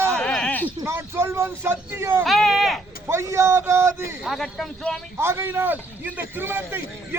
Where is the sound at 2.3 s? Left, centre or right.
Centre.